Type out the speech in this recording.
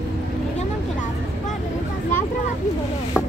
Vediamo anche l'altra. Guarda, l'altra va più veloce.